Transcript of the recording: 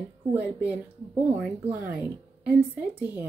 Who had been born blind, and said to him,